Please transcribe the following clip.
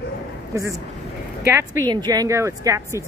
This is Gatsby and Django. It's Gatsby.